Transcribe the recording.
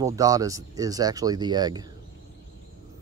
Little dot is actually the egg.